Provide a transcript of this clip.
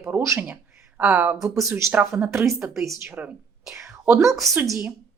Порушення виписують штрафи на 300 тисяч гривень. Однак в суді.